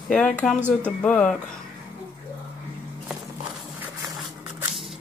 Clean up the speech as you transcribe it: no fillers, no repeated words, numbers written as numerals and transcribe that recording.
Yeah, it comes with the book.